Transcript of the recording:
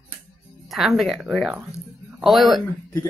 Time to get real. Oh, wait, wait.